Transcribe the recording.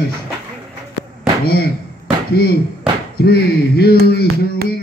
One, two, three. Here is your winner.